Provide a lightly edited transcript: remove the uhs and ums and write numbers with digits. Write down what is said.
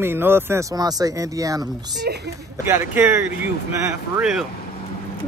Mean no offense when I say Indianimals. You gotta carry the youth, man, for real.